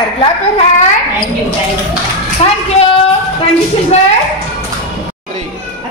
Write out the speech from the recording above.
Clap your hand. Thank you, thank you. Thank you. Thank you, children.